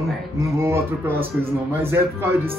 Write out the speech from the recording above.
Não vou atropelar as coisas não, mas é por causa disso.